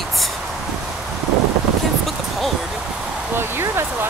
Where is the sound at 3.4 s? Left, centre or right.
Right.